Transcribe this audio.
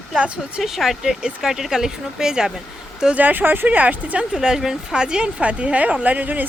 Plus হচ্ছে শার্টের স্কার্টের কালেকশনও পেয়ে যাবেন। তো যারা সরাসরি আসতে চান চলে আসবেন ফাজি অ্যান্ড ফাতিহায়। অনলাইনের জন্য।